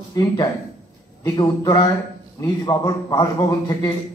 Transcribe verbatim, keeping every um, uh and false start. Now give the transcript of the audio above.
তিনটায় দিকে উত্তরায় নিজ বাসভবন থেকে।